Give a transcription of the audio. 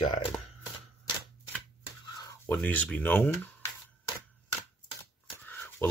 Guide. What needs to be known? What